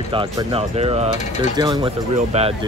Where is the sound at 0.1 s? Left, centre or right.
Centre.